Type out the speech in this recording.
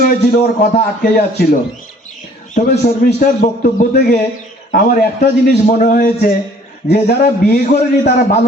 হয়েছিল, ওর কথা আটকে যাচ্ছিল। তবে শর্মিষ্ঠার বক্তব্য থেকে আমার একটা জিনিস মনে হয়েছে যে যারা বিয়ে করেনি তারা ভালো।